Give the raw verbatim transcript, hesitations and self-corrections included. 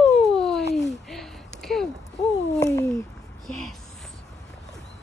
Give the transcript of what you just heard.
Boy. Good boy. Yes.